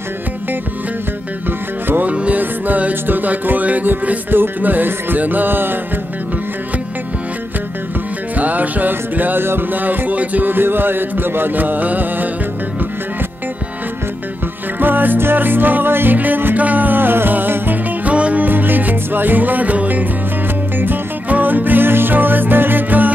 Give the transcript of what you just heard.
Он не знает, что такое неприступная стена. Саша взглядом на охоте убивает кабана. Мастер слова и клинка, он глядит свою ладонь. Он пришел издалека.